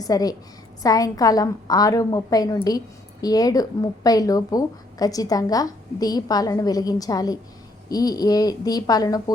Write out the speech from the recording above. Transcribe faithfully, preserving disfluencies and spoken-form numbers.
సరే సాయంకాలం ఆరు ముప్పై నుండి ఏడు ముప్పై లోపు ఖచ్చితంగా దీపాలను వెలిగించాలి. ఈ ఏ దీపాలను.